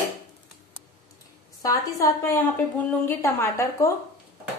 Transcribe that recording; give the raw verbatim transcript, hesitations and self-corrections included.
साथ ही साथ मैं यहाँ पे भून लूंगी टमाटर को।